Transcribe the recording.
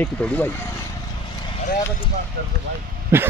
एक थोड़ी भाई। अरे।